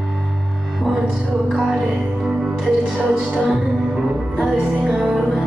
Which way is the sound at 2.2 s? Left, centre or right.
Centre.